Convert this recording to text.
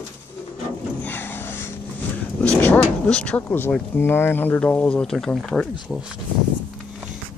This truck was like $900, I think, on Craigslist.